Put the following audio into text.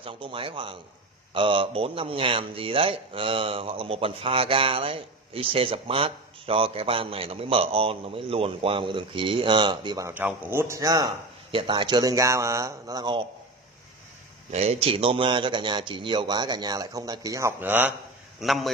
Dòng tua máy khoảng 4-5 ngàn gì đấy, hoặc là một phần pha ga đấy, IC dập mát cho cái van này nó mới mở on, nó mới luồn qua một cái đường khí đi vào trong của hút nhá. Hiện tại chưa lên ga mà nó đang ọp. Đấy, chỉ nôm na cho cả nhà, chỉ nhiều quá cả nhà lại không đăng ký học nữa. 50.